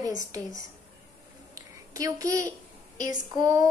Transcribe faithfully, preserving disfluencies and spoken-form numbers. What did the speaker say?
Wastage, क्योंकि इसको।